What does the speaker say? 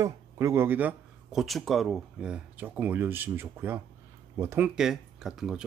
그리고 여기다 고춧가루, 예, 조금 올려주시면 좋고요. 뭐 통깨 같은 거.